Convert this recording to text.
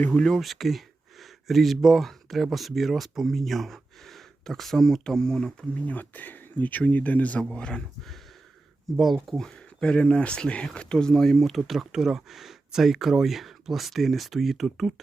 Жигульовський, різьба треба собі раз поміняв. Так само там можна поміняти. Нічого ніде не заварено. Балку перенесли, як хто знає мототрактора, цей край пластини стоїть отут.